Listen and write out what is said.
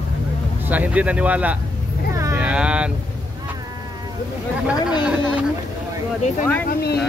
Sa hindi naniwala. Yan. Good morning. Dito na kami.